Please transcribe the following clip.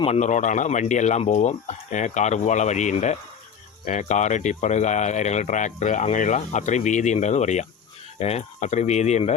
മണ്ണ് റോഡാണ്, വണ്ടിയെല്ലാം പോവും. കാറ് പോകാനുള്ള വഴിയുണ്ട്. കാറ്, ടിപ്പർ, കാര്യങ്ങൾ, ട്രാക്ടർ, അങ്ങനെയുള്ള അത്രയും വീതിയുണ്ടെന്ന് പറയാം. അത്രയും വീതിയുണ്ട്.